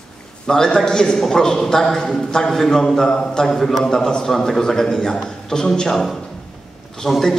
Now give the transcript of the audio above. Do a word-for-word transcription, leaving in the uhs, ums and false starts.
No ale tak jest po prostu, tak, tak wygląda, tak wygląda ta strona tego zagadnienia. To są ciała. To są te